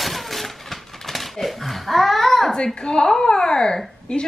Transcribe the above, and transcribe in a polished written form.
It's a car. You should.